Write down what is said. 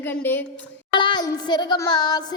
ഉണ്ട്. അൻസറൊക്കെ മാസ്.